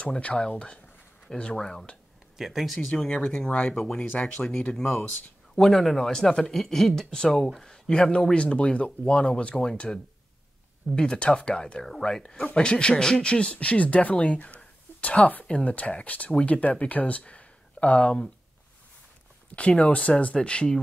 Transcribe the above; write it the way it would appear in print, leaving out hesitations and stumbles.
When a child is around. Yeah, thinks he's doing everything right, but when he's actually needed most. Well, no. It's not that so you have no reason to believe that Wanno was going to be the tough guy there, right? Okay, like she's definitely tough in the text. We get that because Kino says that she